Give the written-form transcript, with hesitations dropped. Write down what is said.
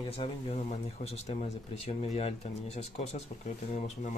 Ya saben, yo no manejo esos temas de presión media alta ni esas cosas porque no tenemos una.